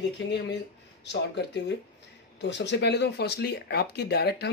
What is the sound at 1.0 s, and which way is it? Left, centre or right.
Speech, left.